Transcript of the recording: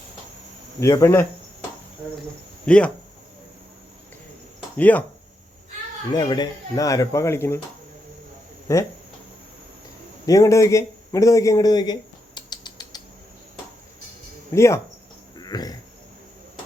Leo പെണ്ണേ, Leo, Leo, ഇന്ന് എവിടെ? ഇന്ന് ആരപ്പാ കളിക്കണ്? ഏ ലിയോ, ഇങ്ങോട്ട് നോക്കിയേ, ഇങ്ങോട്ട് നോക്കിയേ, ഇങ്ങോട്ട് നോക്കിയേ ലിയോ.